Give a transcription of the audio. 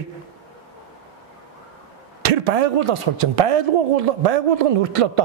Тэр байгууллагаас болж байна. Байгууллага нь хүртэл одоо.